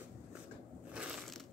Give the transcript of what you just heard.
(no speech)